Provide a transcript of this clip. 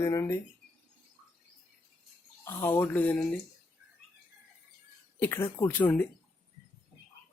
తినండి, ఆ హోటల్ తినండి, ఇక్కడ కూర్చోండి.